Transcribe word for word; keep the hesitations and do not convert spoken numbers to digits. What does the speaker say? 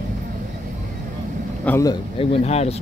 Oh, look, they wouldn't hide a.